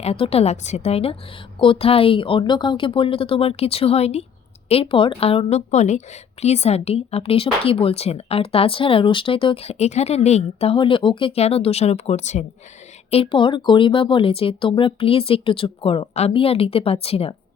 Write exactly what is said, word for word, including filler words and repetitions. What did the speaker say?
এতটা লাগছে, তাই না? কোথায় অন্য কাউকে বললে তো তোমার কিছু হয়নি। এরপর আরণ্যক বলে, প্লিজ আন্টি, আপনি এসব কি বলছেন? আর তাছাড়া রোশনাই তো এখানে নেই, তাহলে ওকে কেন দোষারোপ করছেন? এরপর গরিমা বলে যে তোমরা প্লিজ একটু চুপ করো, আমি আর নিতে পারছি না।